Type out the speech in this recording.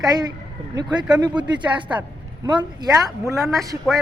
काही निखोई कमी बुद्धीचे असतात. मग या मुलांना शिकवायला.